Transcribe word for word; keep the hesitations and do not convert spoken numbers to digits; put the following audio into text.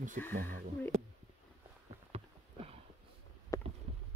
숭숙봉하고.